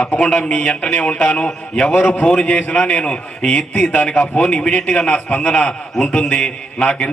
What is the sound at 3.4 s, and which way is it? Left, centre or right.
Speech, centre.